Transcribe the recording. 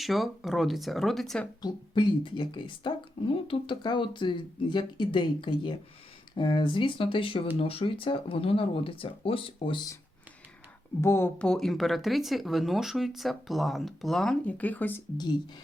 Що родиться? Родиться плід якийсь, так? Ну, тут така от, як ідейка є. Звісно, те, що виношується, воно народиться. Ось-ось. Бо по імператриці виношується план, план якихось дій.